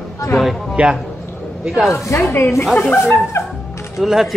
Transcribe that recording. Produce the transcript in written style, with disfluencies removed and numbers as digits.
Joy. Yeah. Ikaw? Joy din. Ah, Joy din. So lahat.